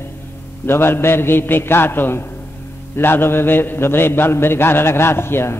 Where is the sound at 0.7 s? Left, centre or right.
Left.